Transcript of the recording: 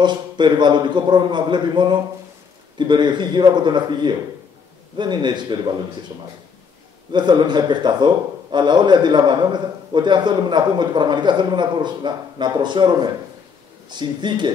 Ως περιβαλλοντικό πρόβλημα βλέπει μόνο την περιοχή γύρω από το ναυπηγείο. Δεν είναι έτσι περιβαλλοντικές ομάδες. Δεν θέλω να επεκταθώ, αλλά όλοι αντιλαμβανόμεθα ότι αν θέλουμε να πούμε ότι πραγματικά θέλουμε να προσφέρουμε συνθήκες.